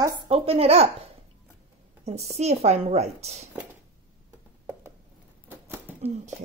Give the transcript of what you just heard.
Let's open it up and see if I'm right. Okay.